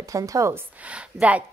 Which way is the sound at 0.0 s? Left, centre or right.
Right.